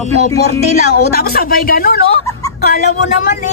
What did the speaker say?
O, 40 lang. O, tapos sabay ganun, oh. Kala mo naman eh.